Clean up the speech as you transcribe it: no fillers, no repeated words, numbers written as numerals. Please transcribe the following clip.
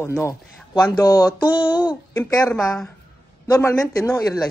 No. Cuando tu enferma, normalmente no ir la